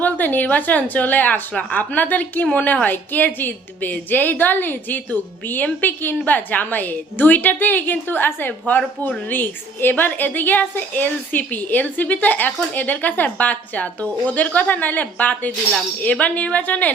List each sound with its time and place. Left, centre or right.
0.0 s speech: left